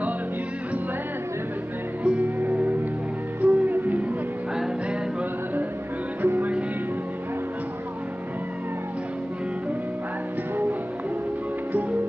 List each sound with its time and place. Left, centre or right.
2.0 s music: right
6.2 s music: right